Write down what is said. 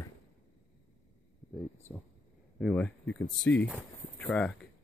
Date. So anyway, you can see the track.